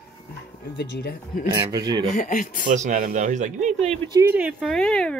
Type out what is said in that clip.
Vegeta. And Vegeta. Listen at him though. He's like, you ain't played Vegeta in forever.